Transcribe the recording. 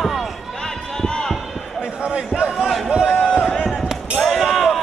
Ay, haray, haray, haray.